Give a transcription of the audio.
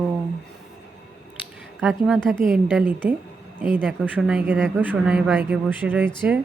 কাকিমা থাকে এন্টালিতে। এই দেখো সোনাইকে, দেখো সোনাই বাইকে বসে রয়েছে।